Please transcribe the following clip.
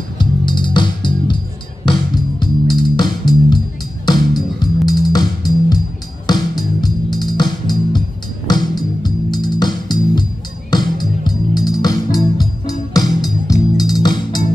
(no speech)